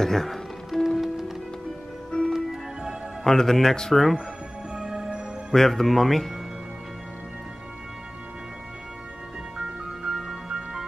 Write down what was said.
At him. On to the next room. We have the mummy.